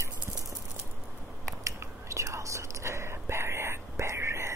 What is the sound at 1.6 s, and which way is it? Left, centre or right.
Whispering, right.